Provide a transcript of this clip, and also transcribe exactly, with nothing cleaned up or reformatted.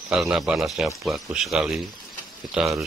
Karena panasnya bagus sekali, kita harus.